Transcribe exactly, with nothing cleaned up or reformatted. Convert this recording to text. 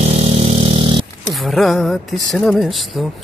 Vrati se na mesto.